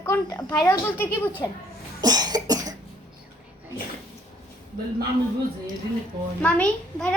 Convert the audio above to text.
কোন ভাইরাল বলতে কি বুঝছেন? মামি বুঝে। মামি ভাইরাল।